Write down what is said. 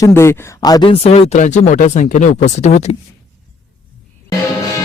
शिंदे आदींसह इतरांची मोठ्या संख्येने उपस्थिती होती.